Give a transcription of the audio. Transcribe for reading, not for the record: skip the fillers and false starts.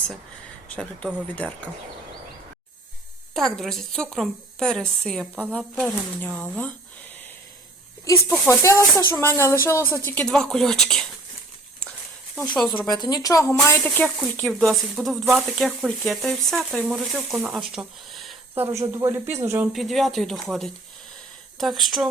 Ще до того відерка. Так, друзі, цукром пересипала, перемняла. І спохватилася, що в мене лишилося тільки два кульочки. Ну, що зробити? Нічого, маю таких кульків досить. Буду в два таких кульки. Та й все, та й морозилку на а що. Зараз вже доволі пізно, вже он 8:30 доходить. Так що.